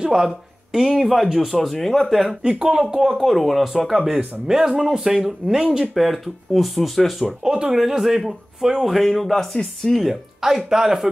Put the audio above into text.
De lado e invadiu sozinho a Inglaterra e colocou a coroa na sua cabeça, mesmo não sendo nem de perto o sucessor. Outro grande exemplo foi o reino da Sicília. A Itália foi